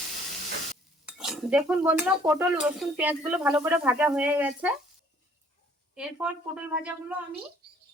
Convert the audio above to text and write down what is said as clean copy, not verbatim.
দেখুন বন্ধুরা, পটল রসুন পেঁয়াজগুলো ভালো করে ভাজা হয়ে গেছে। এরপর পটল ভাজাগুলো আমি